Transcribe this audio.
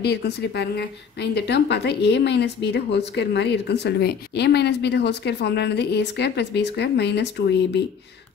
எப்படி இருக்குன்னு சொல்லி பாருங்கள். நான் இந்த டேர்ம் பார்த்தா a minus b the whole square மாதிரி இருக்குன்னு சொல்லுவேன். A minus b the whole square ஃபார்முலானது a square plus b square minus 2ab.